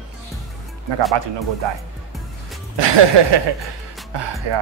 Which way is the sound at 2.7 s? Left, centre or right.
Right.